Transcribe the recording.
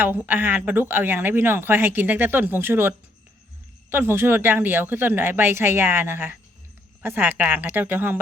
เอาอาหารปลาดุกเอาอย่างไรพี่น้อง ข้อยให้กินตั้งแต่ต้นผงชูรส ต้นผงชูรสอย่างเดียว คือต้นไอ้ใบชายานะคะ ภาษากลางเขาเจ้าจะฮ้อง